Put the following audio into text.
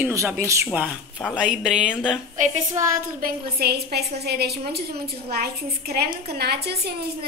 Nos abençoar. Fala aí, Brenda. Oi, pessoal, tudo bem com vocês? Peço que vocês deixem muitos e muitos likes, se inscreve no canal, ative o sininho de